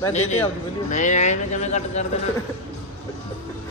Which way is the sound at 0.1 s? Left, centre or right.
Left.